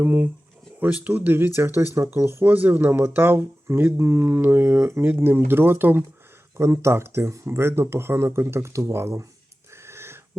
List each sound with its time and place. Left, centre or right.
0.0 s speech: centre; by 9.2 s right
9.8 s owl: right